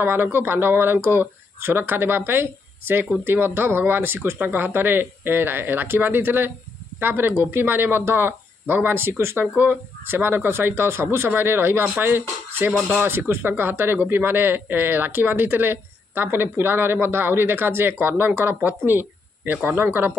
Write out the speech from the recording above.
ମାନଙ୍କୁ, ପାଣ୍ଡବମାନଙ୍କୁ ସୁରକ୍ଷା ଦେବା ପାଇଁ ସେ କୁନ୍ତି ମଧ୍ୟ ଭଗବାନ ଶ୍ରୀକୃଷ୍ଣଙ୍କ ହାତରେ ରାକ୍ଷୀ ବାନ୍ଧିଥିଲେ। ତାପରେ ଗୋପୀମାନେ ମଧ୍ୟ ଭଗବାନ ଶ୍ରୀକୃଷ୍ଣଙ୍କୁ ସେମାନଙ୍କ ସହିତ ସବୁ ସମୟରେ ରହିବା ପାଇଁ ସେ ମଧ୍ୟ ଶ୍ରୀକୃଷ୍ଣଙ୍କ ହାତରେ ଗୋପୀମାନେ ରାକ୍ଷୀ ବାନ୍ଧିଥିଲେ। ତାପରେ ପୁରାଣରେ ମଧ୍ୟ ଆହୁରି ଦେଖାଯାଏ, କର୍ଣ୍ଣଙ୍କର ପତ୍ନୀ।